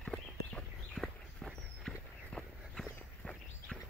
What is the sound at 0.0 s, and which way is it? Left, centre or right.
Walk, centre.